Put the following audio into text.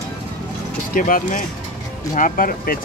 उसके बाद में यहाँ पर।